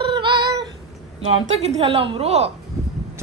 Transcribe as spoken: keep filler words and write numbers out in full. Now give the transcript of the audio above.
No, I'm talking to hello, bro.